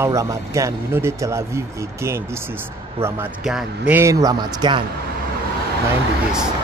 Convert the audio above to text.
Ramat Gan, we know the Tel Aviv again. This is Ramat Gan, main Ramat Gan. Nine be this.